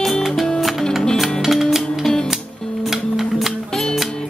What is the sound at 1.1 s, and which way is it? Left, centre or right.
Music, centre.